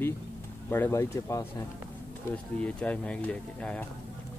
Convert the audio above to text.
बड़े भाई के पास हैं, तो इसलिए चाय मैं लेके आया।